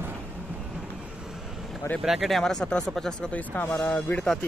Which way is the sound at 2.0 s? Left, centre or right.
Centre.